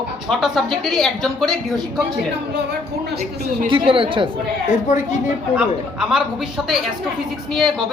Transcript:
6টা সাবজেক্টেরই একজন করে গৃহশিক্ষক ছিলেন। কি করার ইচ্ছা আছে? এরপরে কি নিয়ে পড়বে? আমার ভবিষ্যতে অ্যাস্ট্রোফিজিক্স নিয়ে।